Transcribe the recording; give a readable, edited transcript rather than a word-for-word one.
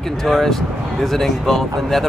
Tourist visiting both the Netherlands.